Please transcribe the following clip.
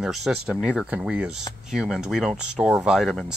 Their system. Neither can we as humans. We don't store vitamin